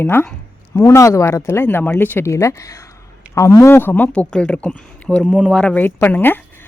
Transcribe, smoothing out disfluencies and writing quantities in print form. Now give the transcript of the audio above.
3வது வாரத்தில் இந்த மல்லி செடியில் அமோகமாக பூக்கள் இருக்கும். ஒரு 3 வாரம் வெயிட் பண்ணுங்கள்.